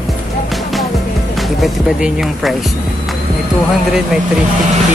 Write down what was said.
Iba't iba din yung price niya. May 200, may 350.